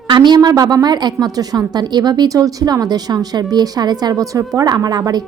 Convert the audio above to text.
আমি আমার বাবা মায়ের একমাত্র সন্তান। এভাবেই চলছিল আমাদের সংসার। বিয়ে 4.5 বছর পর আমার আবার।